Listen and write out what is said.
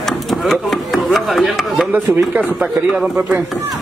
¿Dónde se ubica su taquería, don Pepe?